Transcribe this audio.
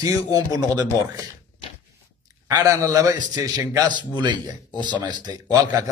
Tii uunbuu noqday boorki. Cadhana laba station gas buu leeyahay uu samaystay oo halkaa.